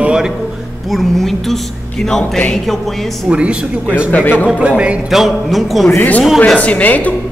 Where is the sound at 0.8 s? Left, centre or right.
Centre.